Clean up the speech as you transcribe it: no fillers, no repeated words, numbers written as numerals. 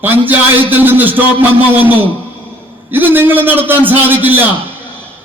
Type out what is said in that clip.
പഞ്ചായത്തിൽ നിന്ന് stop memo വന്നു, ഇത് നിങ്ങൾ നടത്താൻ സാധിക്കില്ല.